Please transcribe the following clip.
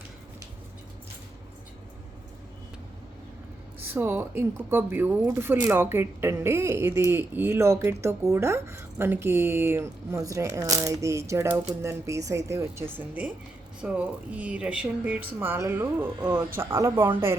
So ఇంకొక beautiful locket అండి ఇది. ఈ లాకెట్తో కూడా మనకి ఇది జడావు కుందన్ పీస్ అయితే వచ్చేసింది. సో ఈ రష్యన్ బీడ్స్ మాలలు చాలా బాగుంటాయి.